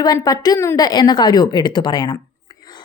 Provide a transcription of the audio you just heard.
പറ്റുന്നുണ്ട് എന്ന കാര്യവും എടുത്തു പറയണം.